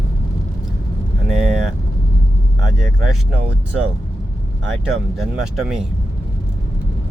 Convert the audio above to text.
અને આજે કૃષ્ણ ઉત્સવ, આઠમ, જન્માષ્ટમી.